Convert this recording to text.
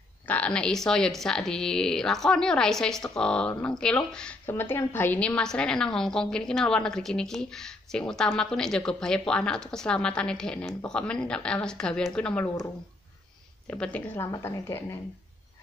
Kak, nek iso ya bisa dilakoni, ora iso wis teko nang kelo. Sing penting kan bayine Mas Ren nang Hongkong kini ki, nang luar negeri kini ki sing utama ku nek jaga bayi apa anak itu keselamatane deknen. Pokoknya mas gawean ku nomor loro. Yang penting keselamatan deknen.